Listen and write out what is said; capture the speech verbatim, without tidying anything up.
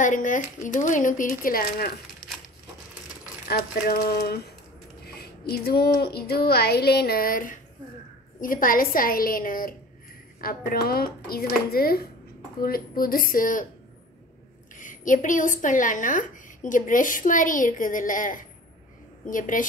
பாருங்க, இதுவும் இன்னும் பிரிக்கல. ஆனால் அப்புறம் இதுவும் இதுவும் ஐலைனர், இது பழசு ஐலைனர். அப்புறம் இது வந்து புது புதுசு. எப்படி யூஸ் பண்ணலான்னா, இங்கே ப்ரஷ் மாதிரி இருக்குதுல்ல, இங்கே ப்ரஷ்.